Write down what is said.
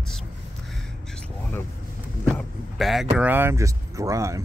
It's just a lot of not bad grime, just grime.